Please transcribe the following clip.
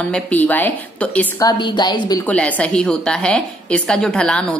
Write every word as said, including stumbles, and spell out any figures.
में P Y, तो इसका भी गाइस बिल्कुल ऐसा ही होता है। इसका जो ढलान होता